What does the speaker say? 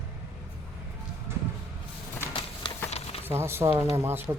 సహస్రాలనే master.